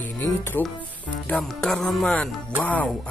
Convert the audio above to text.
Ini truk damkar teman-teman. Wow,